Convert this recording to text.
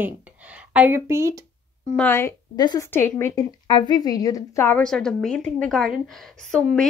I repeat this statement in every video that flowers are the main thing in the garden, so make